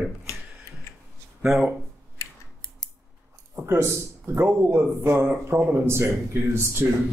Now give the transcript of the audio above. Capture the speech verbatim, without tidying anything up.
Now, of course, the goal of uh, Provenance Incorporated is to